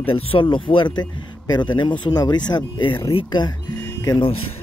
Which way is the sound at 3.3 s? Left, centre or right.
Left.